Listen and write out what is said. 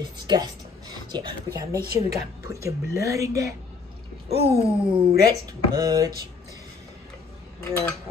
Disgusting. So yeah, we gotta make sure we gotta put your blood in there. Ooh, that's too much. Yeah.